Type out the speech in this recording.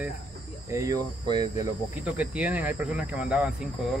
Ellos, pues de lo poquito que tienen, hay personas que mandaban $5.